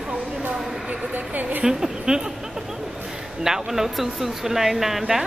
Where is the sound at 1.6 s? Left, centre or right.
Centre.